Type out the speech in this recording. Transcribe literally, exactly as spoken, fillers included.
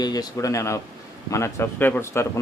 చేసి కూడా నేను మన సబ్స్క్రైబర్స్ తరఫున.